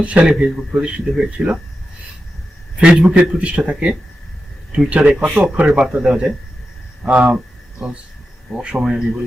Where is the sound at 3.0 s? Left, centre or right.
Right.